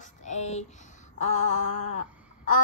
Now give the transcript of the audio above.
A.